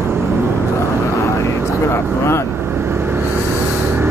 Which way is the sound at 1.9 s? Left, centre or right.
Left.